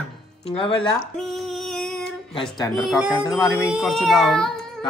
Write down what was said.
കുഴപ്പമില്ല. Tender coconut എന്ന് പറയുമ്പോൾ എനിക്ക് കുറച്ച് ഇതാവും.